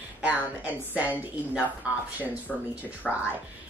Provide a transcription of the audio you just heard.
And send enough options for me to try.